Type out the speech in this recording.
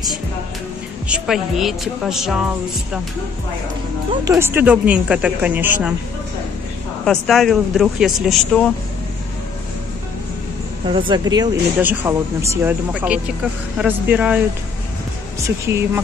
Шпагетти, пожалуйста. Ну, то есть удобненько так, конечно. Поставил вдруг, если что, разогрел или даже холодным съел. Я думаю, в пакетиках разбирают сухие.